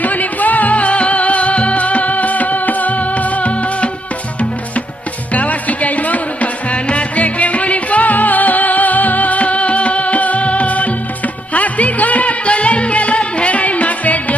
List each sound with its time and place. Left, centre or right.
0.0 s music: left
5.3 s music: left